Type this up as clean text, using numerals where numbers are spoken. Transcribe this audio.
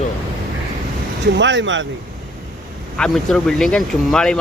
44 માળની. આ મિત્રો બિલ્ડિંગ છે ને 44.